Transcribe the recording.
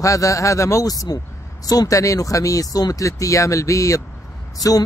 هذا موسمه. صوم تنين وخميس، صوم 3 أيام البيض، صوم.